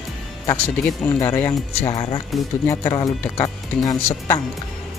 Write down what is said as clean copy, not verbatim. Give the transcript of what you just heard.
Tak sedikit pengendara yang jarak lututnya terlalu dekat dengan setang.